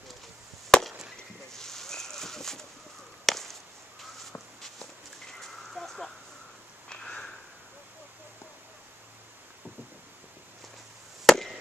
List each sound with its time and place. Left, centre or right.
0.7 s chop: centre
1.5 s a sound: centre
3.3 s chop: centre
4.3 s walk: centre
6.9 s sniff: centre
11.2 s chop: centre